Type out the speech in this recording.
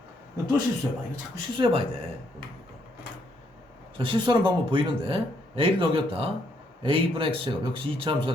또 실수해봐. 이거 자꾸 실수해봐야 돼. 자, 실수하는 방법 보이는데 A를 넘겼다. A분의 X제곱 역시 2차 함수가.